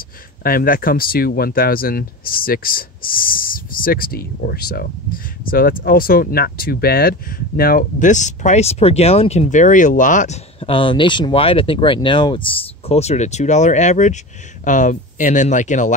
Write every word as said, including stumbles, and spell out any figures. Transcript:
Um, that comes to one thousand six hundred sixty or so. So that's also not too bad. Now, this price per gallon can vary a lot. Uh, nationwide, I think right now it's closer to two dollar average. Um, and then like in Alaska,